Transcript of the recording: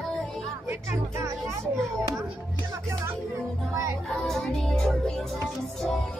Would you give me some hope? 'Cause you know I need a reason to stay.